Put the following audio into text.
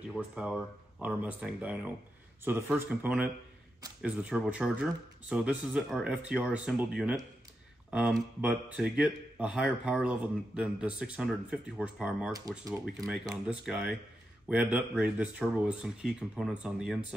Horsepower on our Mustang dyno. So the first component is the turbocharger. So this is our FTR assembled unit. But to get a higher power level than the 650 horsepower mark, which is what we can make on this guy, we had to upgrade this turbo with some key components on the inside.